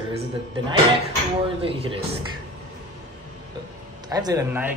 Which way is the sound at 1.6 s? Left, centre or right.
Centre.